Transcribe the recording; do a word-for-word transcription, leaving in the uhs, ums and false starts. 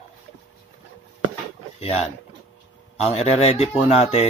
Yan. Ang ire-ready po natin.